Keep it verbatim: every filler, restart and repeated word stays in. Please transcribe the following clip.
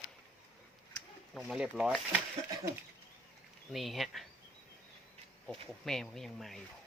ลงมาเรียบร้อย นี่ฮะ โอ้โห แม่มันก็ยังมาอยู่